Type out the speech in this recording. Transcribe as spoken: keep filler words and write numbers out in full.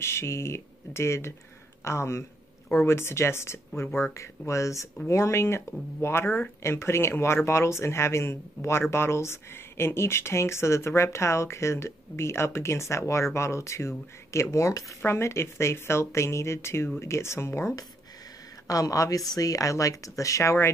she did um, or would suggest would work was warming water and putting it in water bottles and having water bottles in each tank so that the reptile could be up against that water bottle to get warmth from it if they felt they needed to get some warmth. Um, obviously, I liked the shower